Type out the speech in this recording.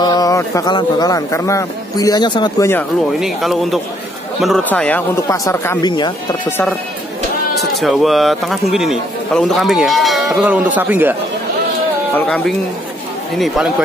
Bakalan-bakalan karena pilihannya sangat banyak loh. Ini kalau untuk menurut saya untuk pasar kambing ya terbesar se-Jawa Tengah mungkin ini. Kalau untuk kambing ya. Tapi kalau untuk sapi enggak. Kalau kambing ini paling banyak.